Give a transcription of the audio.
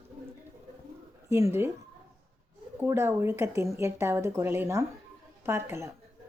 இன்று கூடா ஒழுக்கத்தின் 8வது குறளை நாம் பார்க்கலாம்.